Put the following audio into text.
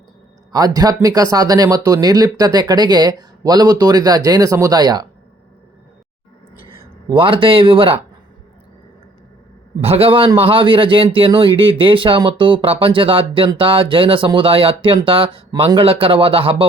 ಆಧ್ಯಾತ್ಮಿಕ ಸಾಧನೆ ಮತ್ತು ನಿರ್ಲಿಪ್ತತೆ ಕಡೆಗೆ ಒಲವು ತೋರಿದ ಜೈನ ಸಮುದಾಯ. ವಾರ್ತೆಯ ವಿವರ. ಭಗವಾನ್ ಮಹಾವೀರ ಜಯಂತಿಯನ್ನು ಇಡೀ ದೇಶ ಮತ್ತು ಪ್ರಪಂಚದಾದ್ಯಂತ ಜೈನ ಸಮುದಾಯ ಅತ್ಯಂತ ಮಂಗಳಕರವಾದ ಹಬ್ಬ.